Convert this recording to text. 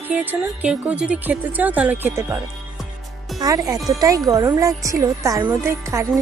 খেয়েছো না, কেউ কেউ যদি খেতে চাও তাহলে খেতে পারো। আর এতটাই গরম লাগছিল, তার মধ্যে কারেন্ট।